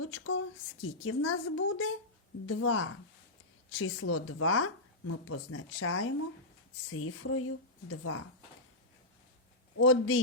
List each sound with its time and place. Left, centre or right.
0.0 s speech: left
9.7 s speech: left